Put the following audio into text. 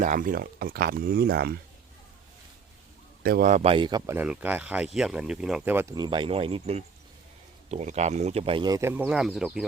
หนามพี่น้องอังกาบหนูมีหนาม แต่ว่าใบกับอันนั้นคล้ายเคียงกันอยู่พี่น้องแต่ว่าตัวนี้ใบน้อยนิดนึง ตัวอังกาบหนูจะใบใหญ่แต่บ่งามสุดดอกพี่น้อง